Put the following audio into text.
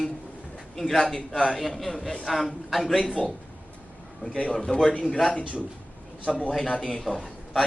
Ungrateful. Okay, or the word ingratitude sa buhay natin ito. Tayo